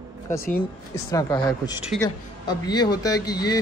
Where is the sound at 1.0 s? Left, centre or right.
Centre.